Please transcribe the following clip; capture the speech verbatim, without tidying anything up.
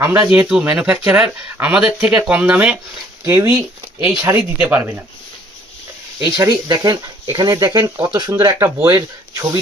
আমরা যেহেতু ম্যানুফ্যাকচারার, আমাদের থেকে কম দামে কেউই এই শাড়ি দিতে পারবে না। এই শাড়ি দেখেন, এখানে দেখেন কত সুন্দর একটা বইয়ের ছবি।